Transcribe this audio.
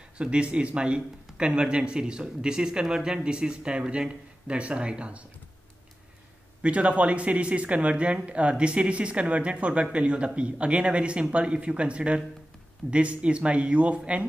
So this is my convergent series. So this is convergent, this is divergent. That's the right answer. Which of the following series is convergent? This series is convergent for what value of the p? Again, a very simple, if you consider this is my u of n.